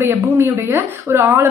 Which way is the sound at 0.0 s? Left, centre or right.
Right.